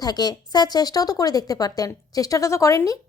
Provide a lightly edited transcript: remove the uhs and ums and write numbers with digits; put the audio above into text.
থাকে। স্যার চেষ্টাও তো করে দেখতে পারতেন, চেষ্টাটা তো করেননি।